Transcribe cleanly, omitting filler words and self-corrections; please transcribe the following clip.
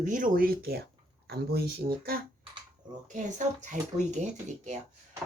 위로 올릴게요. 안 보이시니까 이렇게 해서 잘 보이게 해드릴게요.